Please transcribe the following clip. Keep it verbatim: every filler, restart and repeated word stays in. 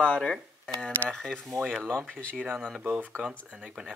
Lader. En hij geeft mooie lampjes hier aan aan de bovenkant. En ik ben echt